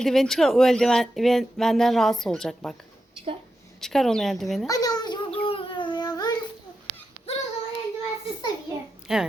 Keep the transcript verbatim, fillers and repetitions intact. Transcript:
Eldiveni çıkar. O eldiven benden rahatsız olacak bak. Çıkar. Çıkar onu eldiveni. Anne ama çok korkuyorum ya. Böyle. Dur o zaman eldivensiz takayım. Evet.